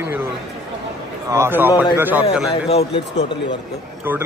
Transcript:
మీరు ఆ పర్టికులర్ షాప్కి వెళ్ళండి. Outlets totally worth. Total.